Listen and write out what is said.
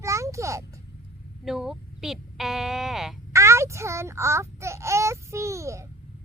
Blanket. หนูปิดแอร์ I turn off the AC.